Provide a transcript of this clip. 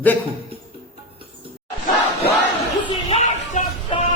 দেখুন।